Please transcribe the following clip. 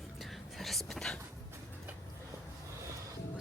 Зараз питаю.